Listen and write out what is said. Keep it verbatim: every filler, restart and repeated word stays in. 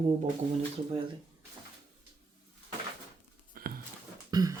Боку вони зробили.